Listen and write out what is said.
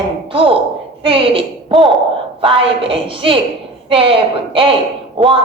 2, 3, 4, 5 and 6, 7, 8, 1.